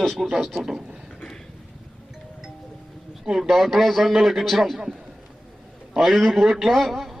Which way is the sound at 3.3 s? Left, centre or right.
Centre.